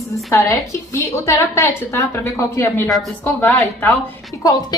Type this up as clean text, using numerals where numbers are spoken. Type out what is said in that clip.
Starek e o Therapet, tá? Pra ver qual que é melhor pra escovar e tal, e qual que tem.